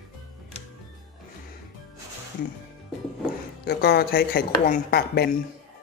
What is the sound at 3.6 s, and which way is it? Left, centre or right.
Speech, left.